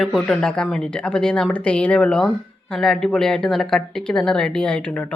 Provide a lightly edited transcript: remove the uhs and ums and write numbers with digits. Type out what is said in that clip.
കൂട്ടുണ്ടാക്കാൻ വേണ്ടിയിട്ട്. അപ്പോൾ ഇതേ നമ്മുടെ തേയില വെള്ളവും നല്ല അടിപൊളിയായിട്ട് നല്ല കട്ടിക്ക് തന്നെ റെഡി ആയിട്ടുണ്ട് കേട്ടോ.